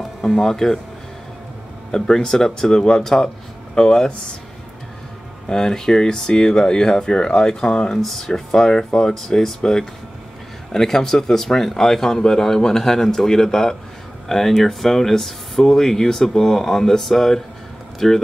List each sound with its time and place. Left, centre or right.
0.0 s speech: centre
1.9 s speech: centre
5.5 s speech: centre
8.0 s speech: centre